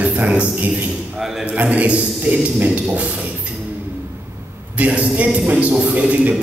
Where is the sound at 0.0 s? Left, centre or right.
Right.